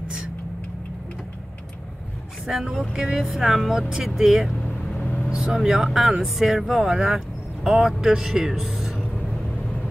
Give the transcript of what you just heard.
Sen åker vi framåt till det som jag anser vara Arthurs hus.